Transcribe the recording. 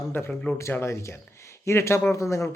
ഫ്രണ്ടിലോട്ട് ചാടാതിരിക്കാൻ. ഈ രക്ഷാപ്രവർത്തനം നിങ്ങൾ.